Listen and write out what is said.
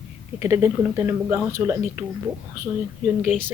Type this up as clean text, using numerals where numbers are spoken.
Kay kadaghan ko ng tanom og ahos, wala ni tubo. So yun guys.